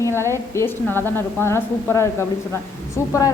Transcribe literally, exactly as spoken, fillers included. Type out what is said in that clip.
Taste நல்லா தானே இருக்கும், அதனால் சூப்பராக இருக்குது அப்படின்னு சொல்கிறாங்க. சூப்பராக.